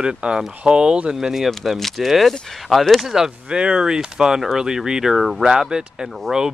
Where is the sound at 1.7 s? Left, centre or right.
Centre.